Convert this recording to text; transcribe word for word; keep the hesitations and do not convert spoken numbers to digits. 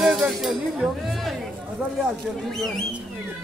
Al tío Livio. Al tío Livio.